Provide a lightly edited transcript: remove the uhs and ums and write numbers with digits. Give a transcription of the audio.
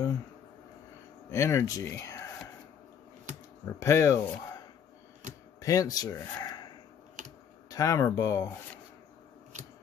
Energy. Repel. Pinsir. Timer Ball.